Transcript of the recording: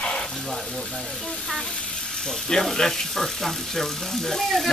You like what, baby? Yeah, but that's the first time it's ever done that.